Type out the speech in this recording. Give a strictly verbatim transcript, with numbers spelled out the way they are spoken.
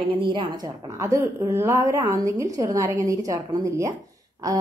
നീരാണ് ചേർക്കണം. അത് ഉള്ളവരാണെങ്കിൽ ചെറുനാരങ്ങ നീര് ചേർക്കണമെന്നില്ല.